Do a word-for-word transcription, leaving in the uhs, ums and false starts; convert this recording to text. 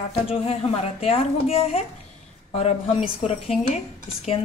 आटा जो है हमारा तैयार हो गया है और अब हम इसको रखेंगे इसके अंदर।